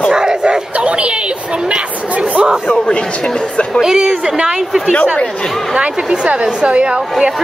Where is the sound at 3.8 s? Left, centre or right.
Centre.